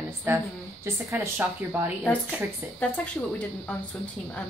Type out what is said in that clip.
Of stuff, just to kind of shock your body, and it tricks it. That's actually what we did on swim team.